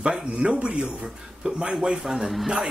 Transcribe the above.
Invite nobody over. Put my wife on the naughty.